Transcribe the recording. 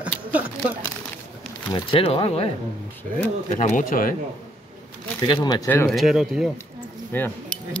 Un mechero o algo, ¿eh? No sé. Pesa mucho, ¿eh? Sí que es un mechero, Un mechero, tío. Mira.